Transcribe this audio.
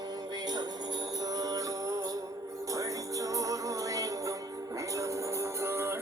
വിളമ്പുകാണോ, വഴിച്ചോറു വീണ്ടും വിളമ്പുകാണോ.